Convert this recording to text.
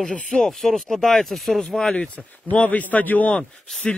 Вже все розкладається, все розвалюється. Новий стадіон в селі.